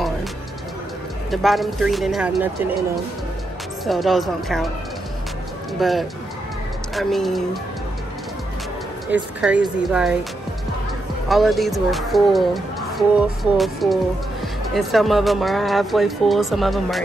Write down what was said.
The bottom three didn't have nothing in them, so those don't count. But I mean, it's crazy. Like, all of these were full, full, full, full. And some of them are halfway full, some of them are